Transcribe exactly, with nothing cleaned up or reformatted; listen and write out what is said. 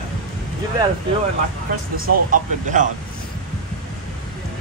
Give that a feel and like press the salt up and down.